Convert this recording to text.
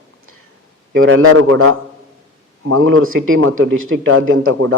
ಇವರೆಲ್ಲರೂ ಕೂಡ ಮಂಗಳೂರು ಸಿಟಿ ಮತ್ತು ಡಿಸ್ಟ್ರಿಕ್ಟ್ ಆದ್ಯಂತ ಕೂಡ.